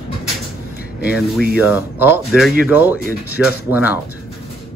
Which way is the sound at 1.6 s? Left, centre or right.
Centre.